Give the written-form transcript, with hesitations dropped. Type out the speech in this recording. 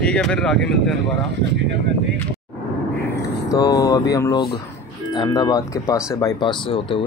ठीक है, फिर आगे मिलते हैं दोबारा। तो अभी हम लोग अहमदाबाद के पास से बाईपास से होते हुए।